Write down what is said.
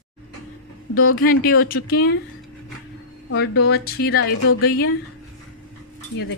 2 घंटे हो चुके हैं और डो अच्छी राइज हो गई है। ये देखो।